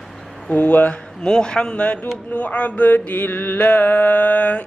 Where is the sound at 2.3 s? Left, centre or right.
Left.